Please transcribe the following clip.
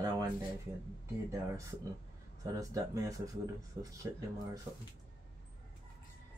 And I wonder if yuh dead or something. So just dat mi a seh fi do, just check dem or something.